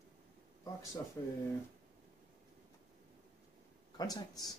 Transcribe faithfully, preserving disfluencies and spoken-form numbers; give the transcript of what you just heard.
Box of uh, contacts.